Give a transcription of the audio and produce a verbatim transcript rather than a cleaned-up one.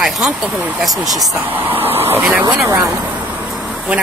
I honked the horn, that's when she stopped. And I went around. When I